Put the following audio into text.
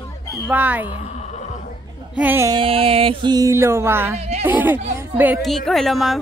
Vaya. Gilo va. Ver Kiko es lo más.